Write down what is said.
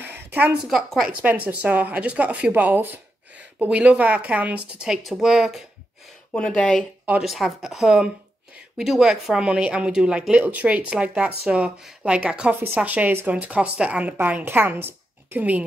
Cans got quite expensive, so I just got a few bottles. But we love our cans to take to work one a day or just have at home. We do work for our money and we do like little treats like that. So like our coffee sachets going to Costa and buying cans. Convenient.